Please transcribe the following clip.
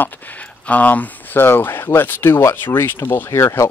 So let's do what's reasonable here, help.